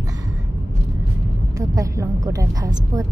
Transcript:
Tuaj pais hloov kuv daim passport.